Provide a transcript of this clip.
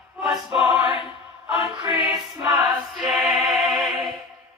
Was born on Christmas Day.